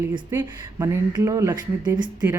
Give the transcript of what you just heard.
వెలిగిస్తే మన ఇంట్లో లక్ష్మీదేవి స్థిరంగా.